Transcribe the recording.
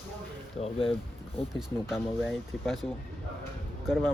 તો હવે ઓફિસનું કામ હવે અહીંથી પાછું કરવા.